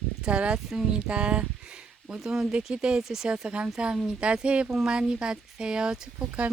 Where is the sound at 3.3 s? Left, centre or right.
Right.